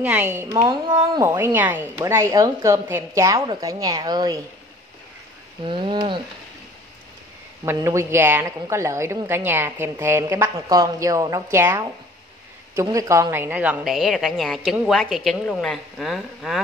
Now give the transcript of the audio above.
Ngày món ngon mỗi ngày. Bữa nay ớn cơm thèm cháo rồi cả nhà ơi. Mình nuôi gà nó cũng có lợi đúng không cả nhà? Thèm thèm cái bắt con vô nấu cháo. Chúng cái con này nó gần đẻ rồi cả nhà, trứng quá trời trứng luôn nè. Đó.